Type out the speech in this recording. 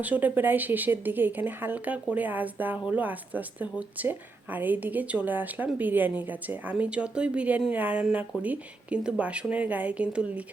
মাংসটা প্রায় শেষের দিকে, এখানে হালকা করে আঁচ দেওয়া হলো, আস্তে আস্তে হচ্ছে। আর এই দিকে চলে আসলাম বিরিয়ানির কাছে। আমি যতই বিরিয়ানি রান্না করি কিন্তু বাসনের গায়ে কিন্তু।